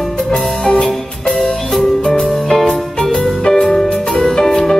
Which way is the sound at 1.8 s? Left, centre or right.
Left.